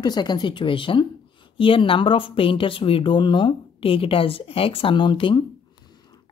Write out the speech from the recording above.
To second situation, here number of painters we don't know, take it as x, unknown thing.